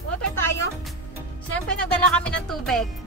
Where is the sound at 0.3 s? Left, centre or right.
Centre.